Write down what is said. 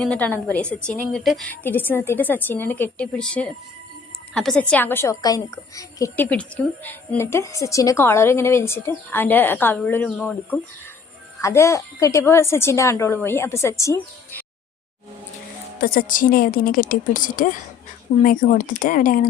നിന്നിട്ടാണ് അത് പറയുക. സച്ചിനെ ഇങ്ങോട്ട് തിരിച്ച് നിർത്തിയിട്ട് സച്ചിനെ കെട്ടിപ്പിടിച്ച്, അപ്പോൾ സച്ചിൻ ആകെ ഷോക്കായി നിൽക്കും. കെട്ടിപ്പിടിക്കും. എന്നിട്ട് സച്ചിന്റെ കോളർ ഇങ്ങനെ വലിച്ചിട്ട് അവന്റെ കവിളിലൊരു ഉമ്മ കൊടുക്കും. അത് കിട്ടിയപ്പോൾ സച്ചിന്റെ കൺട്രോൾ പോയി. അപ്പോൾ സച്ചിൻ രേവതിനെ കെട്ടിപ്പിടിച്ചിട്ട് ഉമ്മയൊക്കെ കൊടുത്തിട്ട് അവരങ്ങനെ.